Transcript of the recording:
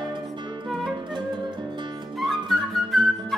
(no speech)